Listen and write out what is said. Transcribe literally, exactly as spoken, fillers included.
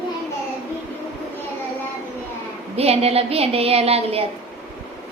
भेंड्याला भेंड्या यायला लागल्यात.